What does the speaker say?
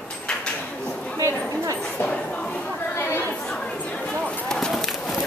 Be nice. Be nice.